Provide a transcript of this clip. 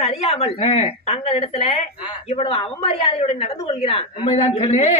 அறியாமல் தங்களிடத்துல இவ்வளவு அவமரியாதையுடன் நடந்து கொள்கிறான். உண்மைதான் கண்ணே.